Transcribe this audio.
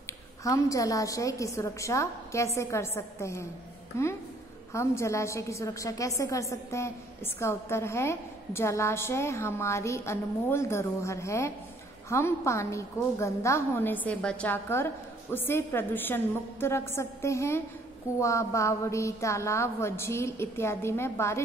हम जलाशय की सुरक्षा कैसे कर सकते हैं? हम जलाशय की सुरक्षा कैसे कर सकते हैं? इसका उत्तर है, जलाशय हमारी अनमोल धरोहर है। हम पानी को गंदा होने से बचाकर उसे प्रदूषण मुक्त रख सकते हैं। कुआं, बावड़ी, तालाब व झील इत्यादि में बारिश।